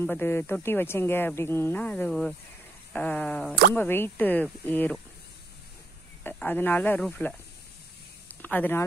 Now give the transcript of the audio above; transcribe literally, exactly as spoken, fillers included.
ஐம்பது தொட்டி வச்சிங்க அப்படின்னா அது ரொம்ப வெயிட்டு ஏறும். அதனால ரூஃபில் அதனால.